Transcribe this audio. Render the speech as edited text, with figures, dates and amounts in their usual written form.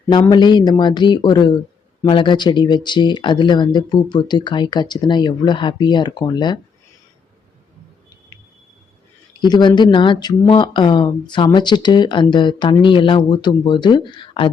நம்மளே இந்த மாதிரி ஒரு மிளகா செடி வச்சு அதில் வந்து பூ பூத்து காய் காய்ச்சதுன்னா எவ்வளோ ஹாப்பியாக இருக்கும்ல. இது வந்து நான் சும்மா சமைச்சிட்டு அந்த தண்ணியெல்லாம் ஊற்றும்போது.